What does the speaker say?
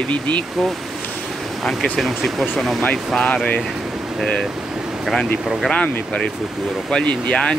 Vi dico, anche se non si possono mai fare grandi programmi per il futuro, qua gli indiani.